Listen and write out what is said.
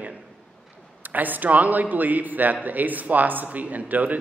I strongly believe that the ACE philosophy and